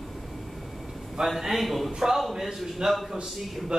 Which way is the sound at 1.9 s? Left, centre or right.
Centre.